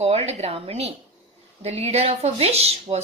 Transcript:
Called Gramani. The leader of a Vish was